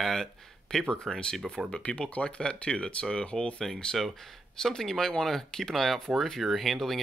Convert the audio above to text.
at paper currency before, but people collect that too. That's a whole thing. So something you might want to keep an eye out for if you're handling